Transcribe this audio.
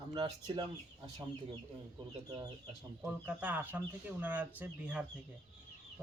আমরা আসছিলাম আসাম থেকে, কলকাতা আসাম থেকে। কলকাতা আসাম থেকে, ওনারা হচ্ছে বিহার থেকে।